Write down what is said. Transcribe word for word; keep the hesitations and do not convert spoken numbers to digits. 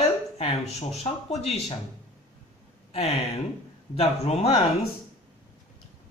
And social position. And the Romans.